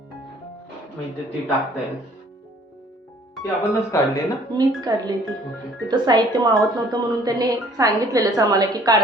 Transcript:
मग इथे ती टाकता येईल. ती आपणच काढली ना? मीच काढली ती. तिथं साहित्य मावत नव्हतं म्हणून त्यांनी सांगितलेलंच आम्हाला की काढ.